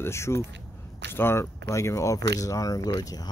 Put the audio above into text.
The truth. Start by giving all praises, honor, and glory to